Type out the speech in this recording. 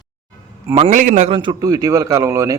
మంగళగిరి నగరం చుట్టూ ఇటీవల కాలంలోనే